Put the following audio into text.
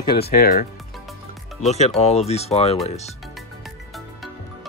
Look at his hair. Look at all of these flyaways.